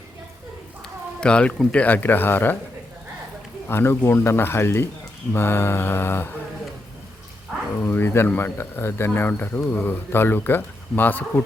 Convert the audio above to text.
కాల్కుంటే అగ్రహార అనుగొండనహಳ್ಳಿ ఇదనమాట. దాన్ని ఏమంటారు, తాలూకా మాసకూట్.